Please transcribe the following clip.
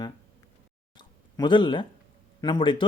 முதல்ல நம்முடைய.